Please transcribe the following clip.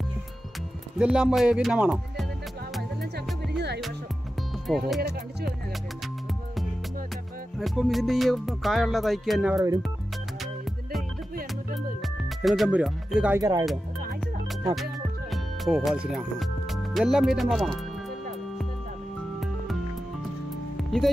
ഇതെല്ലാം വിയറ്റ്നാമാണോ? ഇതെല്ലാം ചക്ക പിരിഞ്ഞതായി വർഷം. ഓഹോ. ഇപ്പം ഇതിന്റെ ഈ കായുള്ള തൈക്ക് തന്നെ അവിടെ വരും? 850 രൂപ. ഇത് കായ്ക്കാറായതോ? ആ. ഓ, അത് ശരി. ആ, ഇതെല്ലാം വിയറ്റ്നാം പ്ലാവാണോ? ഇത്.